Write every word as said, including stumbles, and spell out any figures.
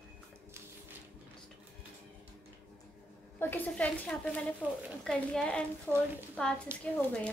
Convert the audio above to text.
Okay so friends, यहाँ पे मैंने कर लिया है and four parts इसके हो गए हैं।